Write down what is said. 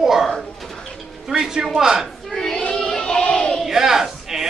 4. 3, 2, 1. 3, 8. Yes, and.